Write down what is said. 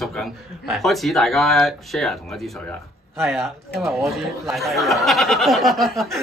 熟緊，開始大家 share 同一支水啦。係啊，因為我啲賴低咗。